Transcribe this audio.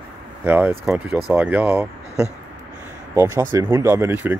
Ja, jetzt kann man natürlich auch sagen, ja, warum schaust du den Hund an, wenn du nicht für den